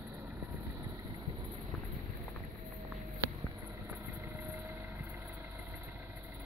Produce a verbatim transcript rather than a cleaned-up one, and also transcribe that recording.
(no speech)